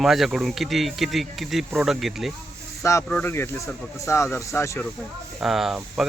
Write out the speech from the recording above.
माझ्याकडून किती किती किती प्रोडक्ट घेतले? सहा प्रोडक्ट घेतले सर, फक्त 6600 रुपये. हां, बघा.